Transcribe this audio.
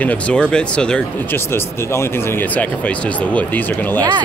Can absorb it, so they're just the only thing's going to get sacrificed is the wood. These are going to last.